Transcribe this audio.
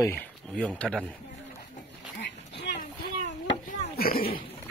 Oi, u Ïong Kadan.